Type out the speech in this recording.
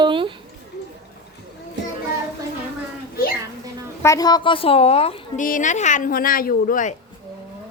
ง ไป ธ.ก.ส. ดีนะทันหัวหน้าอยู่ด้วย